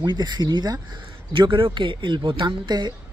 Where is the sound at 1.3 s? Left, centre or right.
Right.